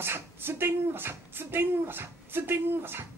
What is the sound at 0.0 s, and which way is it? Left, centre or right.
Speech, right.